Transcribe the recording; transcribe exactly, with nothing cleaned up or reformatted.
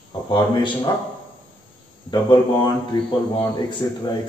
Formation of double bond, triple bond, etcetera.